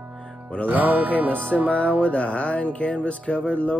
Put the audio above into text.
When along came a semi with a high and canvas covered low.